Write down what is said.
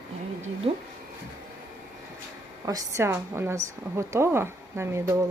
Я відійду. Ось ця у нас готова на мій.